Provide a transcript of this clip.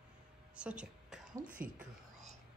Such a comfy girl.